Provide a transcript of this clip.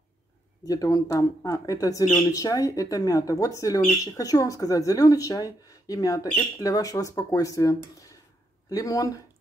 Где-то он там. А, это зеленый чай, это мята. Вот зеленый чай. Хочу вам сказать, зеленый чай и мята. Это для вашего спокойствия. Лимон.